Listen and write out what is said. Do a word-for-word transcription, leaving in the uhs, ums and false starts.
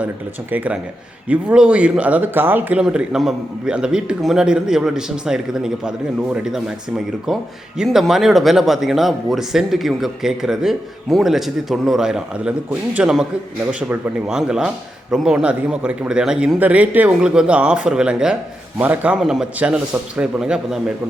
பதினெட்டு லட்சம் கேட்குறாங்க. இவ்வளோ இரு அதாவது கால் கிலோமீட்டர் நம்ம அந்த வீட்டுக்கு முன்னாடி இருந்து எவ்வளோ டிஸ்டன்ஸ் தான் இருக்குதுன்னு நீங்கள் பார்த்துட்டுங்க. நூறு அடி தான் மேக்ஸிமம் இருக்கும். இந்த மனையோட விலை பார்த்தீங்கன்னா ஒரு சென்ட்டுக்கு இவங்க கேட்குறது மூணு லட்சத்தி தொண்ணூறாயிரம். அதுலேருந்து கொஞ்சம் நமக்கு நெகோஷியபிள் பண்ணி வாங்கலாம். ரொம்ப ஒன்றும் அதிகமாக குறைக்க முடியாது. ஏன்னா இந்த ரேட்டே உங்களுக்கு வந்து ஆஃபர் விலைங்க. மறக்காமல் நம்ம சேனலை சப்ஸ்கிரைப் பண்ணுங்கள். அப்போ தான் மேற்கொண்டு.